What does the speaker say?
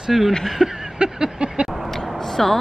Soon. So.